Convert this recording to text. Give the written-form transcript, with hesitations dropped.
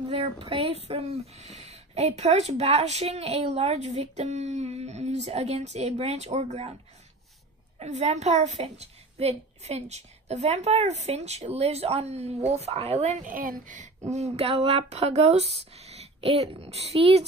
Their prey from a perch, bashing a large victim against a branch or ground. Vampire finch. The vampire finch lives on Wolf Island and Galapagos. It feeds